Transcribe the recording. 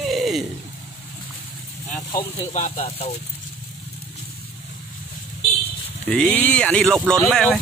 អាធំធ្វើបាបតាតូច អីអានេះលុបលុនមែន។